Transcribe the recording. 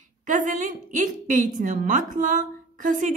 Gazelin ilk beytine makla,